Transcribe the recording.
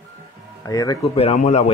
Ahí recuperamos la